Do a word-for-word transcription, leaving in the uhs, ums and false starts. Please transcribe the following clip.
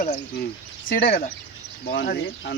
కదా, సీడే కదా. బాగుంది.